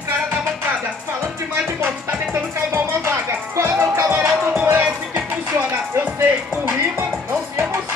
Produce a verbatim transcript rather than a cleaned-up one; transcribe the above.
Cara da bancada, falando demais de monstro, tá tentando cavar uma vaga. Qual é, meu camarada, não é assim que funciona. Eu sei, com rima não se emociona.